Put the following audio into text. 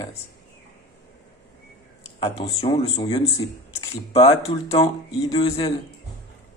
Attention, le son Y ne s'écrit pas tout le temps I2L.